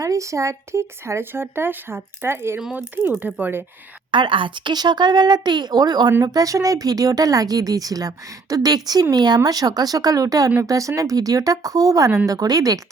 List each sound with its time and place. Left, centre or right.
0.0 s speech: right
2.7 s speech: right
4.7 s speech: right
6.2 s speech: right